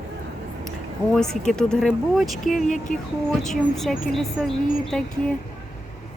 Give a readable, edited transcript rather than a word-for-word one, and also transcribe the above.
Ось скільки тут грибочків, які хочемо, всякі лісові такі.